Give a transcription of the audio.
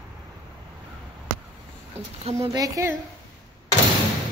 Come on back in.